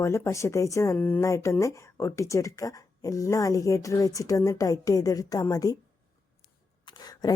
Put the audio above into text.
പോലെ പശ തേച്ച് നന്നായിട്ടൊന്ന് ഒട്ടിച്ചെടുക്കുക. എല്ലാം അലിഗേറ്റർ വെച്ചിട്ടൊന്ന് ടൈറ്റ് ചെയ്തെടുത്താൽ മതി. ഒരു